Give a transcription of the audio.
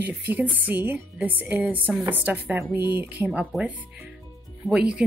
If you can see, this is some of the stuff that we came up with. What you can